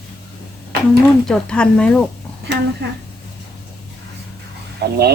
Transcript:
น้องนุ่นจดทันไหมลูก ทันค่ะ ทันไหม